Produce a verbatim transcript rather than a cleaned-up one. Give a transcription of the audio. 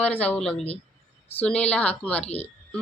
जाऊ लागली. सुनेला हाक मारली.